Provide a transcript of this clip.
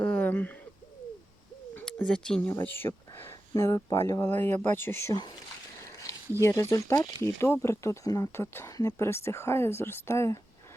затінювач, щоб не випалювала. Я бачу, що є результат, їй добре, тут вона тут не пересихає, зростає.